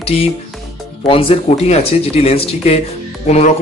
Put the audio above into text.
একটি পন্সের কোটিং আছে যেটি লেন্সটিকে কোনো রকম।